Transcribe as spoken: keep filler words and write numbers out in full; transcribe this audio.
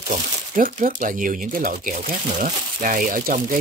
Còn rất rất là nhiều những cái loại kẹo khác nữa. Đây, ở trong cái.